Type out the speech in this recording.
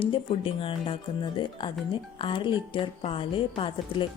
പുഡിങ്ങാണ് ഉണ്ടാക്കുന്നത്. അതിന് 1/2 ലിറ്റർ പാല് പാത്രത്തിലേക്ക്.